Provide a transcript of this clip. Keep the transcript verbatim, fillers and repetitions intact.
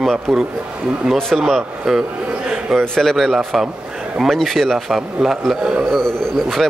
Pour non seulement euh, euh, célébrer la femme, magnifier la femme, la, la, euh, vraiment.